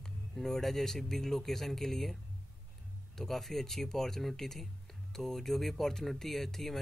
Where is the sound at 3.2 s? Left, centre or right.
Centre.